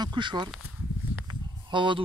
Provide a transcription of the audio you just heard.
Kuş var. Havada.